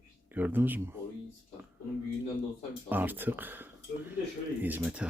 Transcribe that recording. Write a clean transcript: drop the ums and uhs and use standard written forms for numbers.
Gördünüz mü? Boru iyi sıkar. Bunun büyüğünden de olsaymış. Artık hizmete.